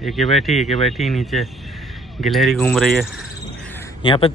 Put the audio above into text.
एक ही बैठी, एक ही बैठी, नीचे गिलहरी घूम रही है। यहाँ पे।